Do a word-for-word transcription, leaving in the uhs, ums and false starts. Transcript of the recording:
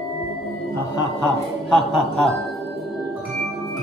Ha ha ha ha ha ha.